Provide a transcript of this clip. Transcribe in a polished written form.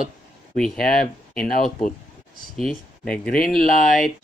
We have an output. See, the green light.